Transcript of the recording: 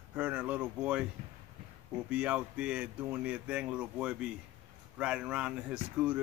Her and her little boy will be out there doing their thing. Little boy be riding around in his scooter.